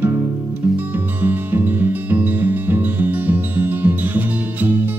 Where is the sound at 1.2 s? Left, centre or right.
Right.